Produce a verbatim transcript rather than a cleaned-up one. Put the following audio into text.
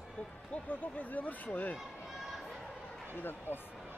Koliko je, koliko je završilo, je? jedan osam.